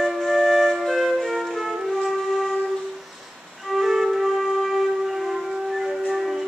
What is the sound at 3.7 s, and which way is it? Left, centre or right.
Flute, centre.